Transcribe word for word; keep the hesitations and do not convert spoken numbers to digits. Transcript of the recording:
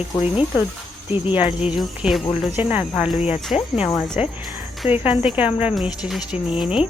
করিনি। তো দিদি আর জিজু খেয়ে বললো যে না, ভালোই আছে, নেওয়া যায়। তো এখান থেকে আমরা মিষ্টি টিষ্টি নিয়ে নিই।